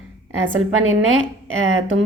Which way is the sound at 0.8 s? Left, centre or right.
Right.